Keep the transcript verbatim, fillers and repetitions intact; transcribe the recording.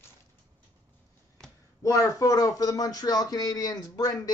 Wire photo for the Montreal Canadiens, Brendan.